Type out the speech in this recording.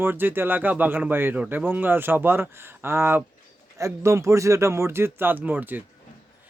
মসজিদ এলাকা, বাগানবাড়ি রোড, এবং সবার একদম পরিচিত একটা মসজিদ, চাঁদ মসজিদ।